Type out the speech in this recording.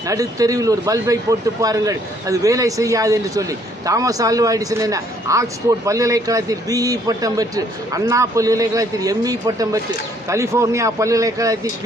நடுத்தெருவில் ஒரு பல்பை போட்டு பாருங்கள், அது வேலை செய்யாது என்று சொல்லி. தாமஸ் ஆல்வா எடிசன் என்ன ஆக்ஸ்போர்ட் பல்கலைக்கழகத்தில் BE பட்டம் பெற்று, அண்ணா பல்கலைக்கழகத்தில் ME பட்டம் பெற்று, கலிஃபோர்னியா பல்கலைக்கழகத்தில்